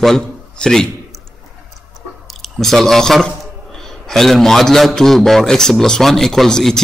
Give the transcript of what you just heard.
Equal 3. مثال آخر، حل المعادلة 2 power x plus 1 equals 18.